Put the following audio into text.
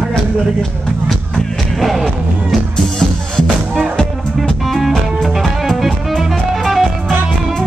I gotta do that again.